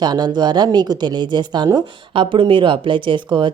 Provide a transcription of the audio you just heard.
Channel ద్వారా మీకు తెలియజేస్తాను. అప్పుడు మీరు అప్లై చేసుకోవచ్చు.